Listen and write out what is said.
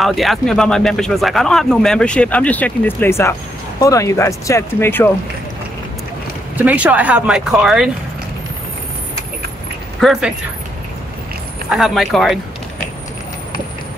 They asked me about my membership. I was like, I don't have no membership. I'm just checking this place out. Hold on, you guys. Check to make sure I have my card. Perfect. I have my card.